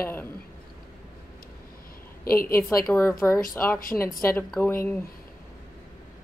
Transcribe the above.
It's like a reverse auction. Instead of going